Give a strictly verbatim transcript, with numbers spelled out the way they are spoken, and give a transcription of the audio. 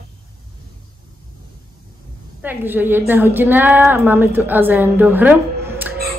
Takže jedna hodina, máme tu Azán Dohr.